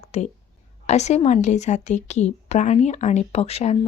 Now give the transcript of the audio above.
असे मानले जाते की प्राणी आणि पक्ष्यांमध्ये.